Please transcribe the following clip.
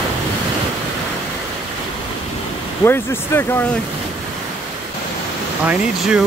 Where's your stick, Harley? I need you.